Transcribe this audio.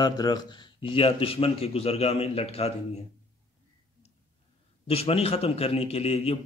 दरख्त या दुश्मन के गुजरगाह में लटका देनी है। दुश्मनी ख़त्म करने के लिए ये।